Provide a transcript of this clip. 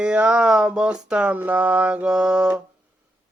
বসতাম না গো।